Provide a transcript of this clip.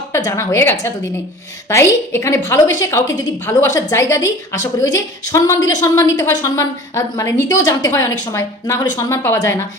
জানা হয়ে গেছে এতদিনে। তাই এখানে ভালোবেসে কাউকে যদি ভালোবাসার জায়গা দিই, আশা করি ওই যে সম্মান দিলে সম্মান নিতে হয়, সম্মান মানে নিতেও জানতে হয় অনেক সময়, না হলে সম্মান পাওয়া যায় না।